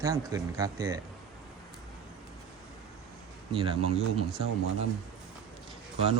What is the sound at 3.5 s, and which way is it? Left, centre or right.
Speech, centre.